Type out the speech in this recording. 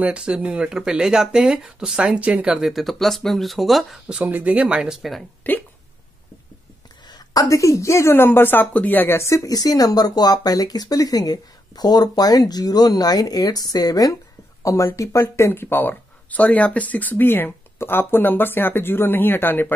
Numerator पे ले जाते हैं तो साइन चेंज कर देते हैं, तो प्लस में होगा तो उसको हम लिख देंगे माइनस पे 9। ठीक, अब देखिए ये जो नंबर्स आपको दिया गया सिर्फ इसी नंबर को आप पहले किस पे लिखेंगे, 4.0987 और मल्टीपल 10 की पावर, सॉरी यहाँ पे 6 भी है तो आपको नंबर्स यहाँ पे 0 नहीं हटाने पड़े।